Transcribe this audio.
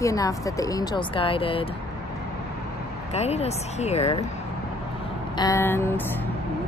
Enough that the angels guided us here, and